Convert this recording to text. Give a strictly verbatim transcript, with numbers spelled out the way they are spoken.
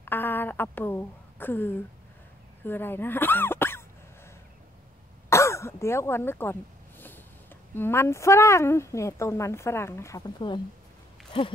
Aardappel คือ คืออะไรนะ เดี๋ยวก่อนนึกก่อน มันฝรั่งเนี่ยต้นมันฝรั่งนะคะเพื่อนๆ